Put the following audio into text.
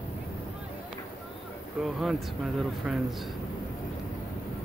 Go hunt, my little friends.